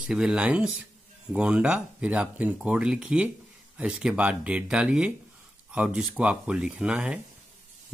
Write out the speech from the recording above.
Civil lines Gonda, फिर आप pin code लिखिए, इसके बाद डेट डालिए और जिसको आपको लिखना है।